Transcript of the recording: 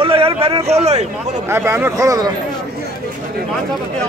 کھولو یار، بینر کھولو۔ ایہہ بینر کھولو ذرا۔